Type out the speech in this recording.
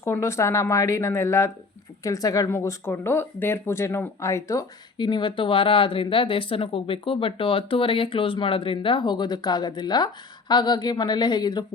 ಕೊಂಡು ಸ್ನಾನ ಮಾಡಿ ನನ್ನೆಲ್ಲ ಕೆಲಸಗಳು ಮುಗಿಸ್ಕೊಂಡು ದೇವ್ರ ಪೂಜೆನೂ ಆಯಿತು. ಇನ್ನಿವತ್ತು ವಾರ ಆದ್ದರಿಂದ ದೇವಸ್ಥಾನಕ್ಕೆ ಹೋಗಬೇಕು. ಬಟ್ 10:30ಗೆ ಕ್ಲೋಸ್ ಮಾಡೋದ್ರಿಂದ ಹೋಗೋದಕ್ಕಾಗೋದಿಲ್ಲ. ಹಾಗಾಗಿ ಮನೇಲೇ ಹೇಗಿದ್ರು.